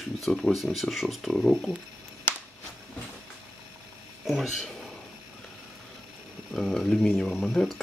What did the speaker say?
1986 року. Ось. Алюмінієва монетка.